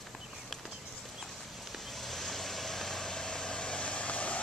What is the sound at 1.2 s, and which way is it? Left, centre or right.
Vehicle, centre.